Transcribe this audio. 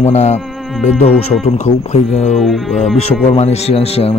मोना बे दोहौ सावथुनखौ फैगौ बिश्वकर्मानि सिगां सिगांनो।